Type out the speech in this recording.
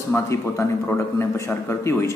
માંથી પોતાની પ્રોડક્ટને પસાર કરતી હોય છે.